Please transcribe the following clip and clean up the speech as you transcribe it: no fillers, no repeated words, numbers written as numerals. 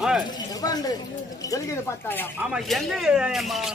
எவ்வாறு சொல்கிறது பார்த்தாயா? ஆமா, எங்க?